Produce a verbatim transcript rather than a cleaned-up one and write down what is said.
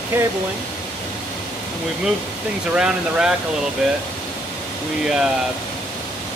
Cabling, and we've moved things around in the rack a little bit. We uh,